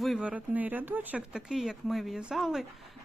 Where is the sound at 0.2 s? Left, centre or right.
Right.